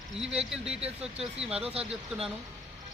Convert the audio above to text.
ఈ vehicle details వచ్చేసి మరోసారి చెప్తున్నాను.